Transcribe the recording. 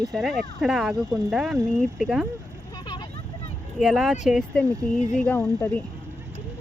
చూసారా, ఎక్కడ ఆగకుండా నీట్గా ఎలా చేస్తే మీకు ఈజీగా ఉంటుంది.